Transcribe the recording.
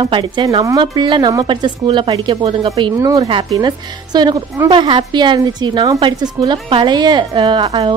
படித்தேன். நம்ம பிள்ளை நம்ம படித்த ஸ்கூலில் படிக்க போதுங்கப்ப இன்னும் ஒரு ஹாப்பினஸ். ஸோ எனக்கு ரொம்ப ஹாப்பியாக இருந்துச்சு. நான் படித்த ஸ்கூலில் பழைய